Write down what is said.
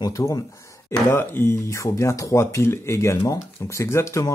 On tourne. Et là, il faut bien 3 piles également. Donc c'est exactement